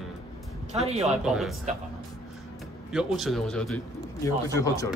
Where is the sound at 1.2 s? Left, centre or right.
Centre.